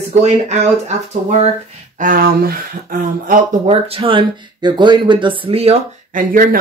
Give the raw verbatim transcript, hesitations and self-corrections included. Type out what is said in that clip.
Going out after work, um, um, out the work time, you're going with this Leo, and you're not.